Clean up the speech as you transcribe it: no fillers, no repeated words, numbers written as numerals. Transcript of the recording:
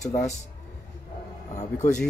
Das, because he